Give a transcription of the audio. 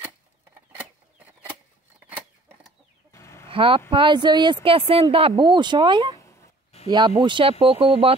Rapaz, eu ia esquecendo da bucha, olha. E a bucha é pouco, eu vou botar.